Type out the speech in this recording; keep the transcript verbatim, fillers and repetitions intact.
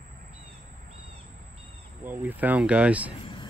What we found, guys.